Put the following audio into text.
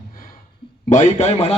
बाई काय म्हणा.